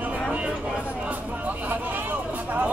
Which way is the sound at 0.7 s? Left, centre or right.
Centre.